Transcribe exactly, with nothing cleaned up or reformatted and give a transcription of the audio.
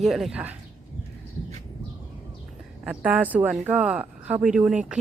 เยอะเลยค่ะ อัตราส่วนก็เข้าไปดูในคลิป